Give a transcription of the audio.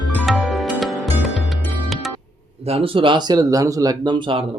தனுசு ராசி அல்லது தனுசு லக்னம் சார்ந்த.